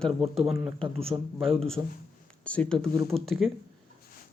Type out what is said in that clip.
বর্তমান একটা দূষণ, বায়ু দূষণ, সেই টপিকের উপর থেকে।